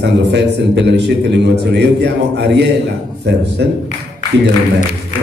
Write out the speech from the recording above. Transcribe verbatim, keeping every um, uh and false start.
Alessandro Fersen per la ricerca e l'innovazione. Io chiamo Ariela Fersen, figlia del maestro.